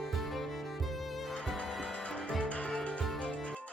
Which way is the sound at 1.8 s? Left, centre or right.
Left.